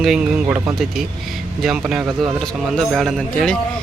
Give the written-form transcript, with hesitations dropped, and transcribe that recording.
ಹಿಂಗೆ ಹಿಂಗೆ ಹೊಡ್ಕೊಂತೈತಿ ಜಂಪ್ನೇ ಆಗೋದು. ಅದ್ರ ಸಂಬಂಧ ಬ್ಯಾಡ ಅಂತೇಳಿ.